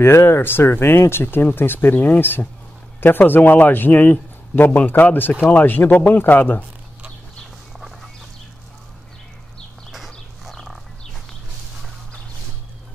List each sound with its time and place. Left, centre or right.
0.0 s speech: left
9.8 s livestock: centre